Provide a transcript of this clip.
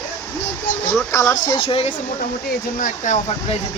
এগুলোর কালার শেষ হয়ে গেছে মোটামুটি, এই জন্য একটা অফার প্রাইসে।